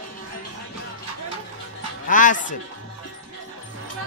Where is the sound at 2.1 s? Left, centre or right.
Left.